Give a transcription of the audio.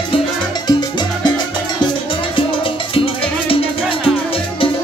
Los hermanos Macana.